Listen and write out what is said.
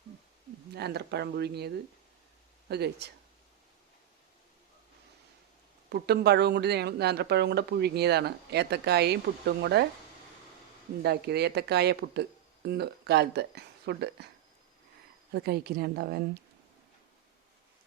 നേന്ത്രപ്പഴം പുഴുങ്ങിയത് അത് കഴിച്ചു. പുട്ടും പഴവും കൂടി, നേന്ത്രപ്പഴവും കൂടെ പുഴുങ്ങിയതാണ്. ഏത്തക്കായയും പുട്ടും കൂടെ ഉണ്ടാക്കിയത്. ഏത്തക്കായ പുട്ട് ഇന്ന് കാലത്തെ ഫുഡ്. അത് കഴിക്കുന്നുണ്ടവൻ.